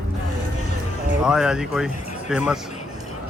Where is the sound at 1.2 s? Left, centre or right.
Centre.